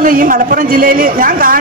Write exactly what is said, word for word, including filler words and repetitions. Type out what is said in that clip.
ഈ മലപ്പുറം ജില്ലയിൽ ഞാൻ.